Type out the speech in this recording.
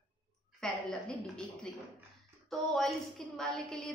Fair and lovely BB cream. तो oil skin वाले के लिए।